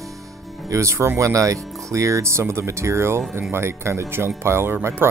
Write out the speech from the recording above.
It was from when I cleared some of the material in my kind of junk pile, or my